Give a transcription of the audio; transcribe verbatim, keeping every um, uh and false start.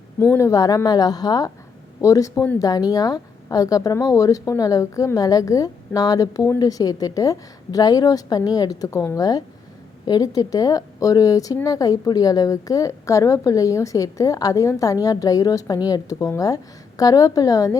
மூணு வரமிளகா, ஒரு ஸ்பூன் தனியா, அதுக்கப்புறமா ஒரு ஸ்பூன் அளவுக்கு மிளகு, நாலு பூண்டு சேர்த்துட்டு ட்ரை ரோஸ்ட் பண்ணி எடுத்துக்கோங்க. எடுத்துட்டு ஒரு சின்ன கைப்பிடி அளவுக்கு கருவேப்பிலையும் சேர்த்து அதையும் தனியாக ட்ரை ரோஸ்ட் பண்ணி எடுத்துக்கோங்க. கருவேப்பிலை வந்து.